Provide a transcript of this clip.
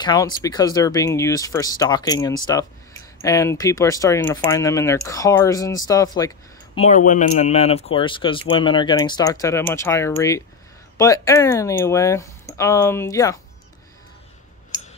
Counts because they're being used for stalking and stuff. And people are starting to find them in their cars and stuff. Like, more women than men, of course, because women are getting stalked at a much higher rate. But anyway, yeah.